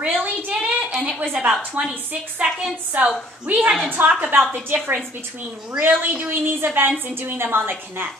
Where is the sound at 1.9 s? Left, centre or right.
Right.